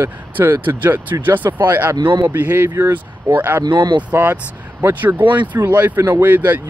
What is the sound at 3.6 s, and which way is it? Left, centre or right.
Speech, right.